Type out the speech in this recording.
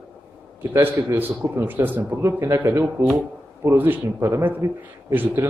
Китайският съвкупен обществен продукт е някъде около, по различни параметри, между